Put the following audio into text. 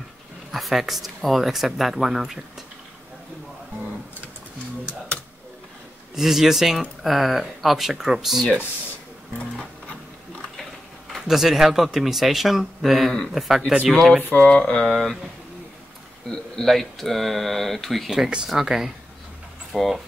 Affects all except that one object. This is using object groups. Yes. Does it help optimization? The fact that you It's more limit for light tweaking. Tweaks. Okay. For.